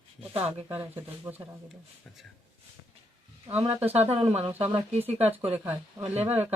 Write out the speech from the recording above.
ওটা আগেকার আছে, 10 বছর আগেকার। আচ্ছা। আমরা তো সাধারণ মানুষ, আমরা কৃষি কাজ করে খাই, আমরা লেবারের।